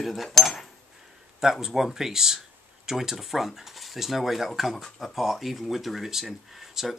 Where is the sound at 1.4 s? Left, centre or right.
Centre.